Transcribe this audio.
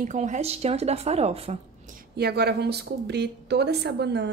Com o restante da farofa. E agora vamos cobrir toda essa banana.